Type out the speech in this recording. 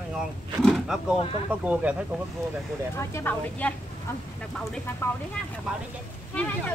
Ngon. Đó cô có cua kìa, thấy cô có cua kìa, cua đẹp. Thôi trái bầu đi chị ơi. Ừ, đặt bầu đi, đặt bầu đi ha, đặt bầu đi chị.